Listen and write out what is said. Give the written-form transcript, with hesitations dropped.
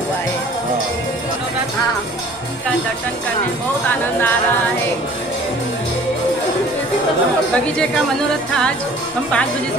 हुआ है। हाँ, का दर्शन करने बहुत आनंद आ रहा है। बगीचे का मनोरथ था आज। हम 5 बजे से।